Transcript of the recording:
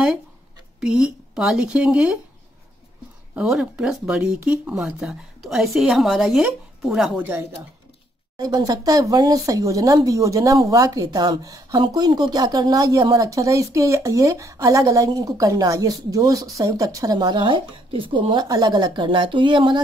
है, पी पा लिखेंगे और प्लस बड़ी की मात्रा। तो ऐसे ही हमारा ये पूरा हो जाएगा। बन सकता है वर्ण संयोजनम वियोजनम व कृताम। हमको इनको क्या करना है, ये हमारा अक्षर है, इसके ये अलग अलग इनको करना है। ये जो संयुक्त अक्षर हमारा है तो इसको हमें अलग अलग करना है। तो ये हमारा।